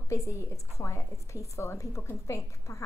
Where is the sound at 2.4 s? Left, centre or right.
Left.